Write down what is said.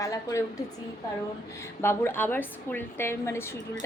বেলা করে উঠেছি, কারণ বাবুর আবার স্কুল টাইম মানে শিডিউলটা।